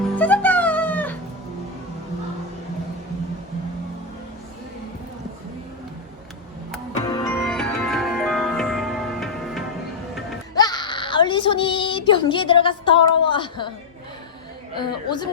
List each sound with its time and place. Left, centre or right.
0.2 s music: centre
6.9 s music: centre
10.5 s a sound: centre
14.8 s a woman's voice: centre